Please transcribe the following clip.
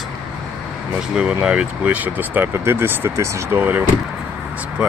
Можливо, навіть ближче до 150 тисяч доларів.